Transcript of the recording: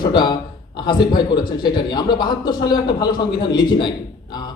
হাসিব ভাই করেছেন সেটা নিয়ে। আমরা ৭২ সালেও একটা ভালো সংবিধান লিখি নাই।